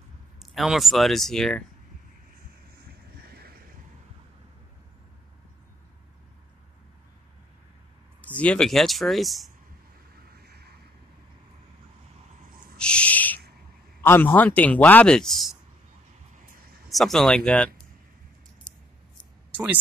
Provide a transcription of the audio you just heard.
Elmer Fudd is here. Does he have a catchphrase? Shh. I'm hunting wabbits. Something like that.